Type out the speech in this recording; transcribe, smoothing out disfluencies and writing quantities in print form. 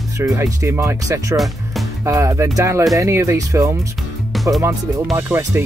through HDMI, etc. Then download any of these films, put them onto the little micro SD